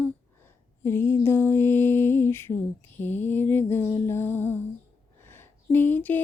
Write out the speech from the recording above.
হৃদয়ে সুখের দোলা। নিজে।